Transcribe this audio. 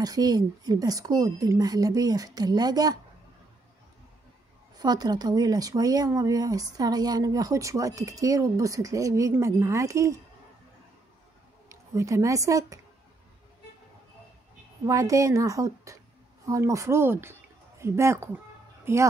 عارفين البسكوت بالمهلبية في التلاجة فترة طويلة شوية، وما يعني بياخدش وقت كتير، وتبص تلاقيه بيجمد معاكي ويتماسك. وبعدين هحط، هو المفروض الباكو بياخد.